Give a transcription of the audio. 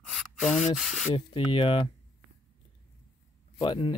Bonus if the button